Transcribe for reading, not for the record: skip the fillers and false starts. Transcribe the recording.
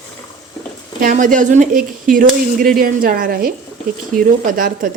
त्यामध्ये अजून एक हिरो इन्ग्रेडियंट जाणार आहे, एक हिरो पदार्थ.